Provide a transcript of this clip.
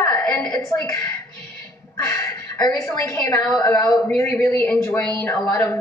And it's like, I recently came out about really, really enjoying a lot of